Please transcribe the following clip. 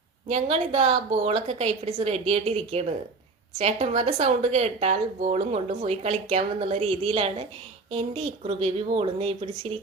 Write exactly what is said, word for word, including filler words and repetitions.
ഞങ്ങളിതാ ബോളൊക്കെ കൈപ്പിടിച്ച് ready ആയിട്ടിരിക്കുകയാണ്. ചേട്ടന്മാരുടെ sound കേട്ടാൽ ബോളും കൊണ്ടുപോയി കളിക്കാമെന്നുള്ള രീതിയിലാണ് എന്റെ ഇക്രു ബേബി ബോളും കൈപ്പിടിച്ചിരിക്കുന്നത്.